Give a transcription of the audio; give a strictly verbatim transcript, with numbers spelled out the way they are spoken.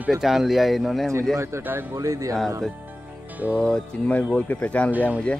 पहचान लिया इन्होंने मुझे। तो डायरेक्ट बोल ही दिया। हाँ तो तो चिन्मय बोल के पहचान लिया मुझे।